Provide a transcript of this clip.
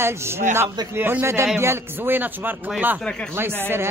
الجنة. والمدام ديالك زوينة تبارك الله، الله يسترها.